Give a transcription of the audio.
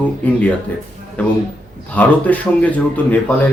ইন্ডিয়াতে, এবং ভারতের সঙ্গে যেহেতু নেপালের।